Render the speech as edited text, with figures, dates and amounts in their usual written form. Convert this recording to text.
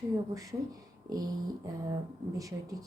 অবশ্যই এই বিষয়টি।